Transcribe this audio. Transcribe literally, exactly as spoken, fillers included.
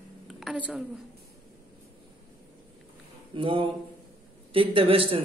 আরে চলবো। Now take the best.